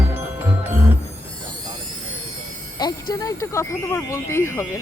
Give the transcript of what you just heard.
একটা না একটা কথা তোমার বলতেই হবে।